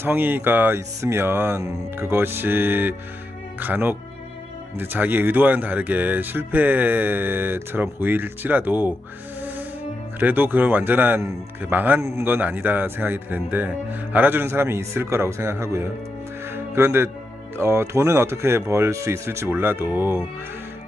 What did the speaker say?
성의가 있으면 그것이 간혹 이제 자기 의도와는 다르게 실패처럼 보일지라도 그래도 그런 완전한 망한 건 아니다 생각이 드는데 알아주는 사람이 있을 거라고 생각하고요. 그런데 돈은 어떻게 벌 수 있을지 몰라도.